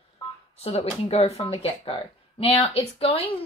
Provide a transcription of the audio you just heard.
so that we can go from the get-go. Now, it's going